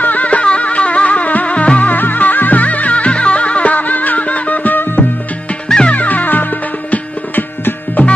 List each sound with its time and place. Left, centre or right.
0.0 s music: left